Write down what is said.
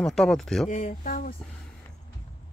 하나 따봐도 돼요? 예, 따보세요.